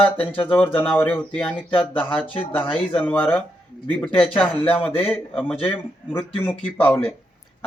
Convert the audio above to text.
त्यांच्याजवळ जनावरे होती आणि त्या 10चे 10ही जनावरं बिबट्याच्या हल्ल्यामध्ये म्हणजे मृत्युमुखी पावले.